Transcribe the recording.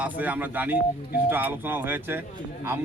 আছে, আমরা জানি, কিছুটা আলোচনা হয়েছে।